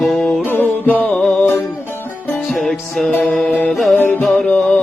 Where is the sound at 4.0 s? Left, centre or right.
Left.